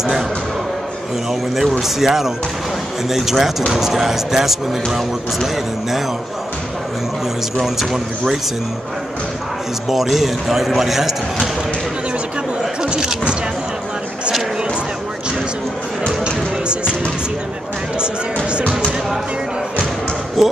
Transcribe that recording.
Now. You know, when they were Seattle and they drafted those guys, that's when the groundwork was laid. And now, when you know, he's grown into one of the greats and he's bought in, now everybody has to buy in. There was a couple of coaches on the staff that had a lot of experience that weren't chosen for the interim basis. I didn't see them at practice. Is there some resentment there, do you feel? Well,